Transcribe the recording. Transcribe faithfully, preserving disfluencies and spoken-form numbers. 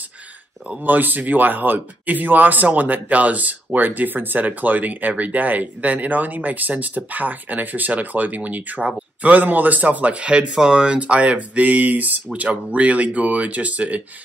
Most of you, I hope. If you are someone that does wear a different set of clothing every day, then it only makes sense to pack an extra set of clothing when you travel. Furthermore, there's stuff like headphones. I have these, which are really good just to